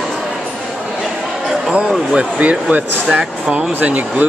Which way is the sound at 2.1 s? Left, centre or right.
Right.